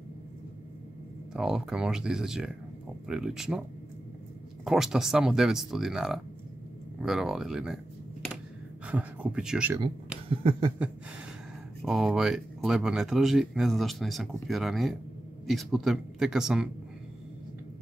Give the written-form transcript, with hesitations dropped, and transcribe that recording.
Ta olovka može da izađe poprilično. Košta samo 900 dinara. Verovali ili ne. Kupit ću još jednu. Ovaj, leba ne traži. Ne znam zašto nisam kupio ranije. X putem, tek kad sam